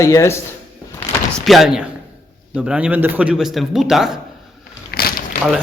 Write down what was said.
Jest sypialnia. Dobra, nie będę wchodził, bo jestem w butach, ale.